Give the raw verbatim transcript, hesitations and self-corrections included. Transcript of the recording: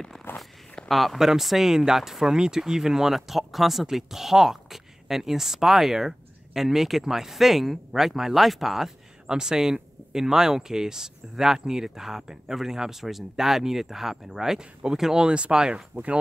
Uh, but I'm saying that for me to even wanna talk, constantly talk and inspire and make it my thing, right? My life path, I'm saying in my own case, that needed to happen. Everything happens for a reason. That needed to happen, right? But we can all inspire. We can all